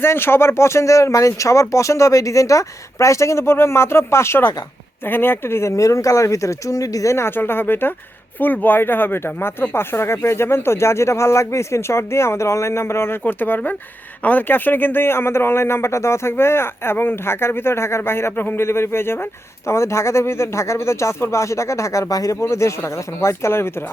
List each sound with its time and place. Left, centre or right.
0.0 s speech: left